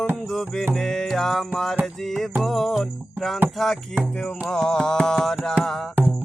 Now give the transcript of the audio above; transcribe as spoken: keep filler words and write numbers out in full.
বন্ধু বিনে আমার জীবন প্রাণ থাকিতেও মরা।